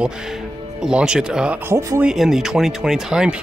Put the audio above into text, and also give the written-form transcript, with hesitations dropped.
Launch it hopefully in the 2020 time period.